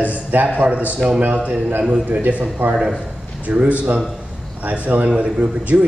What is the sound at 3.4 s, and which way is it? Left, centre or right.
A man's voice, right.